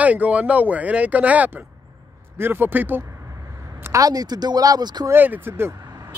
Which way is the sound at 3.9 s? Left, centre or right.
Right.